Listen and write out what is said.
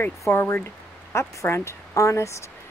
Straightforward, upfront, honest.